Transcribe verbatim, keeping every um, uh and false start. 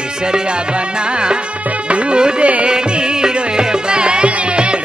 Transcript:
सरिया बना दूधे नीरो।